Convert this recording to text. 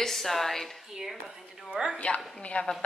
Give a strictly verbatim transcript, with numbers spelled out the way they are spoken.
This side. Here, behind the door. Yeah, we have a